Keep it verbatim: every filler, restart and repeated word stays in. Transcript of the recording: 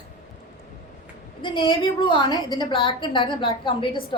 ഇത് navy blue ആണ്. ഇതിന്റെ ബ്ലാക്ക് ഉണ്ടായിരുന്നു, ബ്ലാക്ക് കംപ്ലീറ്റ്.